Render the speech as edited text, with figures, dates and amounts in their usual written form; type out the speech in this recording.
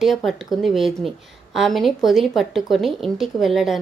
పట్టుకుంది వేదిని. ఆమెని పొదిలి పట్టుకొని ఇంటికి వెళ్ళడానికి.